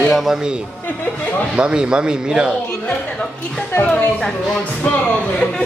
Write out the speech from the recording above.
Mira, mami. Mami, mami, mira. Quítatelo, quítatelo ahorita.